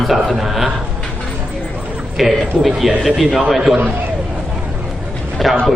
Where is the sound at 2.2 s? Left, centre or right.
Centre.